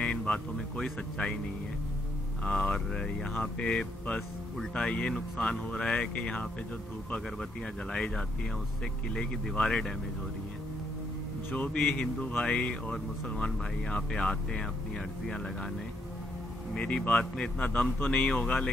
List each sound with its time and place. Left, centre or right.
0.0 s speech: centre
2.4 s speech: centre
9.1 s speech: centre
11.5 s speech: centre
16.7 s speech: centre